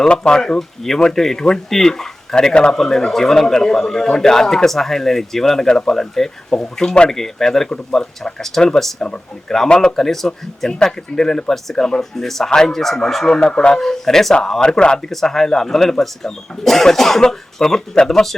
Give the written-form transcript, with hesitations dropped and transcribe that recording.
నెలల పాటు ఏమంటే ఎటువంటి కార్యకలాపాలు లేని జీవనం గడపాలి, ఎటువంటి ఆర్థిక సహాయం లేని జీవనాన్ని గడపాలంటే ఒక కుటుంబానికి, పేదరి కుటుంబాలకి చాలా కష్టమైన పరిస్థితి కనబడుతుంది. గ్రామాల్లో కనీసం తింటాకి తిండి లేని పరిస్థితి కనబడుతుంది. సహాయం చేసే మనుషులు ఉన్నా కూడా కనీసం వారికి కూడా ఆర్థిక సహాయాలు అందలేని పరిస్థితి కనబడుతుంది. ఈ పరిస్థితుల్లో ప్రభుత్వం పెద్ద మనసు.